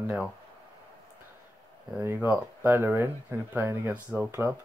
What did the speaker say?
0. You got Bellerin, who's playing against his old club.